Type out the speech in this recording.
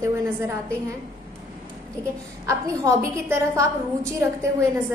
हुए नजर आते हैं, ठीक है। अपनी हॉबी की तरफ आप रुचि रखते हुए नजर।